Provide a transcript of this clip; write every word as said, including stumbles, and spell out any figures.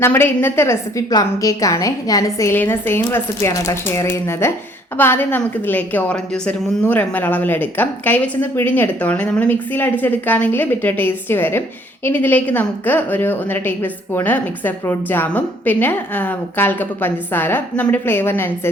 നമ്മുടെ ഇന്നത്തെ recipe plum cake ആണ്. ഞാൻ സെയിൽ ചെയ്യുന്ന സെയിം റെസിപ്പിയാണ് കേട്ടോ ഷെയർ ചെയ്യുന്നത്. അപ്പോൾ ആദ്യം നമുക്കിതിലേക്ക് ഓറഞ്ച് ജ്യൂസ് ഒരു മുന്നൂറ് എം എൽ അളവിലെടുക്കാം. കൈവച്ചൊന്ന് പിഴിഞ്ഞെടുത്തോളേ. നമ്മൾ മിക്സിയിൽ അടിച്ചെടുക്കുകയാണെങ്കിൽ ബിറ്റർ ടേസ്റ്റ് വരും. ഇനി ഇതിലേക്ക് നമുക്ക് ഒരു ഒന്നര table spoon mixer fruit ജാമും പിന്നെ കാൽ കപ്പ് പഞ്ചസാര, നമ്മുടെ ഫ്ലേവറിനനുസരിച്ച്.